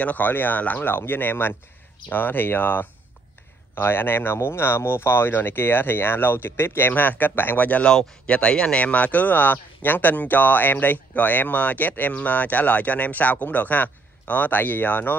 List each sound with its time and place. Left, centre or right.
0.0 s speech: left
0.9 s speech: left
6.9 s speech: left
7.8 s speech: centre
8.3 s speech: left